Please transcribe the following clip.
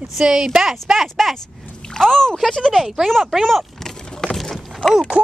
It's a bass, bass, bass. Oh, catch of the day. Bring him up, bring him up. Oh,